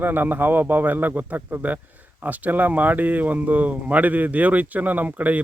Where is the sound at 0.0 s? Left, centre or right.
Right.